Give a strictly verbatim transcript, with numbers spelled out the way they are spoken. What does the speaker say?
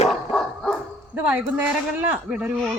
ഇത് വൈകുന്നേരങ്ങളിലാണ് വിടരുവോളൂ.